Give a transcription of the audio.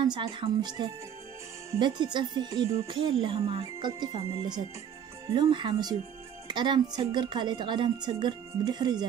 ሰዓት 5። በቲ ጸፊሕ ኢዱ ከየላህማ ቀልጢፋ መለሰት። ሎሚ ሓሙስ እዩ። ቀዳም ትሰግር፣ ካልኣይቲ ቀዳም ትሰግር፣ ብድሕሪኡ።